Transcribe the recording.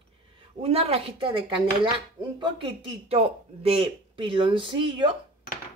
Una rajita de canela, un poquitito de piloncillo.